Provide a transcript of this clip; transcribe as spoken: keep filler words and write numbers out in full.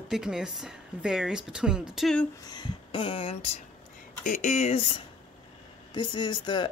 Thickness varies between the two, and it is, this is the